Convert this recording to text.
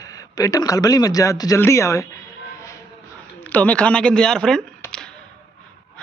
पेट में खलबली मच जाए, तो जल्दी आवे। तो हमें खाना के इंतजार फ्रेंड।